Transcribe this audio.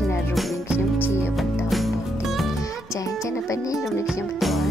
រូបនាងខ្ញុំជាបន្តបន្ទាប់ទៀត។ ចានៅពេលនេះរូបនាងខ្ញុំផ្ទាល់។